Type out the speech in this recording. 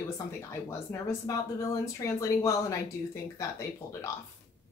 It was something I was nervous about, the villains translating well, and I do think that they pulled it off.